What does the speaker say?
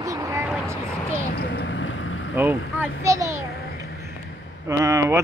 Her when she's standing. Oh. On thin air. What?